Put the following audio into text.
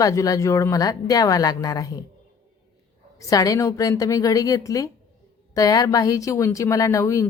बाजूला जोड मला द्यावा लागणार आहे. 9.5पर्यंत मी घडी घेतली. तयार बाहीची उंची मला 9 इंच.